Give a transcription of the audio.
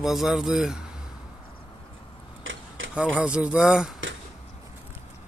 Bazardır. Hal-hazırda.